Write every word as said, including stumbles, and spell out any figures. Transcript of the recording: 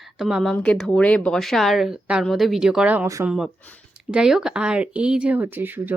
তো মামামকে ধরে বসা আর তার মধ্যে ভিডিও করা অসম্ভব। যাই হোক, আর এই যে হচ্ছে সুজন।